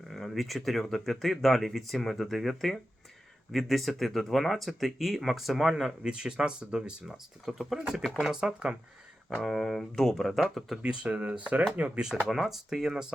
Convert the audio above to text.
Від 4 до 5, далі від 7 до 9, від 10 до 12 і максимально від 16 до 18. Тобто, в принципі, по насадкам добре, да? Тобто більше середнього, більше 12 є насадок.